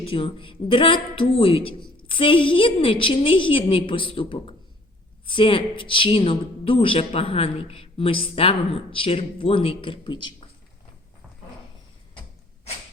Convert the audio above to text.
Його, дратують. Це гідний чи негідний поступок? Це вчинок дуже поганий. Ми ставимо червоний кирпичик.